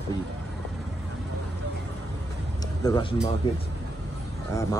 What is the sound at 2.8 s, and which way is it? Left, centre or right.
Speech, centre.